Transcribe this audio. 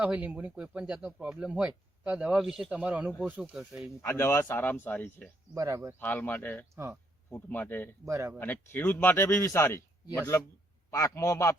હોય લીંબુની કોઈ પણ જાતનો પ્રોબ્લેમ હોય તો આ દવા વિશે તમારો અનુભવ શું કહેશો એ આ દવા સારામાં સારી છે. ફાલ માટે, ફૂટ માટે અને ખેડૂત માટે બી સારી. મતલબ પાકમાં.